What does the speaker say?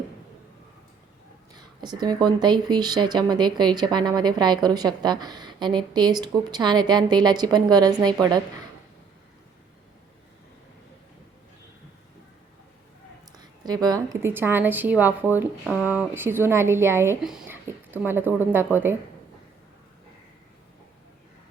असे तुम्ही कोणताही फिश ह्याच्यामध्ये केळीच्या पानामध्ये फ्राय करू शकता आणि टेस्ट खूप छान येते आणि तेलाची पण गरज नाही पडत. तर हे बघा किती छान अशी वाफवून शिजून आलेली आहे. एक तुम्हाला तोडून दाखवते.